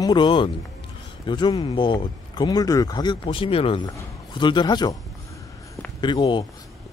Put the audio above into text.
건물은 요즘 뭐 건물들 가격 보시면은 후덜덜하죠. 그리고